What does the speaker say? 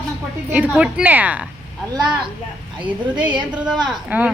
ಇದು ಕುಟ್ನೆ. ಅಲ್ಲ, ಇದ್ರದೇ ಏನ್ರದವ.